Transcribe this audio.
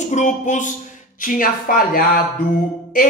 Grupos tinha falhado.